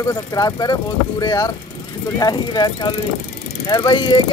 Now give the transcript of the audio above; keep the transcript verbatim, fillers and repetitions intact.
को सब्सक्राइब करें, बहुत दूर है यार सुलियारी की भैंस कॉलोनी। खैर भाई ये।